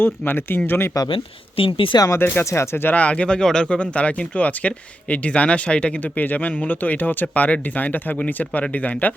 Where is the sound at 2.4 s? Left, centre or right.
Left.